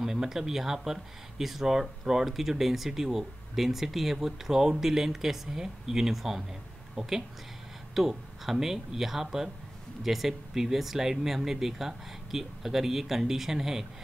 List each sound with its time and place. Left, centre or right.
0.0 s speech: centre